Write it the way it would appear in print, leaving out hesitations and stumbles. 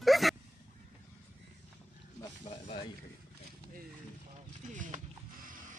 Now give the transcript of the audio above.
Bas, bas, bas, lagi, lagi.